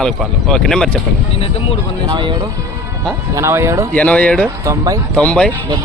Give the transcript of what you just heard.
నాలుగు పాలు. Okay, number చెప్పండి. 87 87 87 90 90.